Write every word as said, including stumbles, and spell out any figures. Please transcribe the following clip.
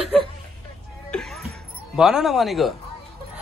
भन न भनेको।